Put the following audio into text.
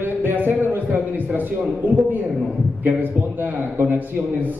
De hacer de nuestra administración un gobierno que responda con acciones.